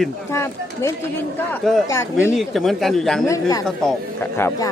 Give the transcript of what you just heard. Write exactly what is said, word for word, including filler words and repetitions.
ถ้าเขมรสุรินทร์ก็ ก็ จาก เขมรนี่จะเหมือนกันอยู่อย่างหนึงคือข้าวตอก ครับ จ้ะ